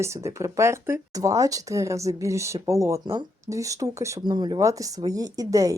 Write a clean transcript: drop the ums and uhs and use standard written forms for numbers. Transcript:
Сюди приперти 2 чи 3 рази більше полотна, дві штуки, щоб намалювати свої ідеї.